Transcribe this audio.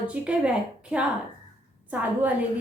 जी काही व्याख्या चालू आलेली.